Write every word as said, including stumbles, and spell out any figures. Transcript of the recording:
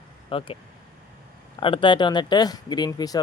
Okay, അടുത്തായിട്ട് വന്നിട്ട് green Fisher.